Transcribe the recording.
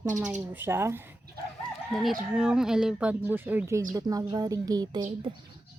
Tumayo siya. Then ito yung elephant bush or jade na variegated.